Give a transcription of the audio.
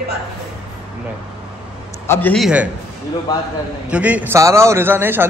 नहीं। अब यही है ये लोग बात कर लेंगे। क्योंकि सारा और रिजा ने शादी।